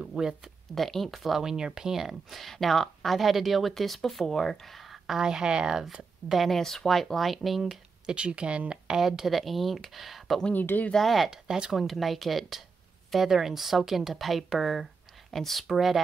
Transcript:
With the ink flow in your pen. Now, I've had to deal with this before. I have Vanness White Lightning that you can add to the ink, but when you do that, that's going to make it feather and soak into paper and spread